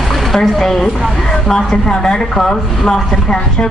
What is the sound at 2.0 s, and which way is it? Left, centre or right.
Speech, centre.